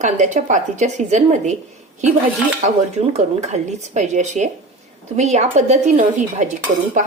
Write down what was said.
कांद्याच्या पातीच्या सीझनमध्ये ही भाजी आवर्जून करून खाल्लीच पाहिजे अशी आहे. तुम्ही या पद्धतीनं ही भाजी करून पहा.